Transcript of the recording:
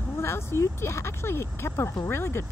Well, that was, you actually kept up a really good